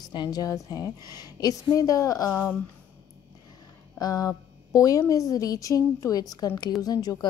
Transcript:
Stanzas हैं, इसमें the poem is reaching to its conclusion, जो।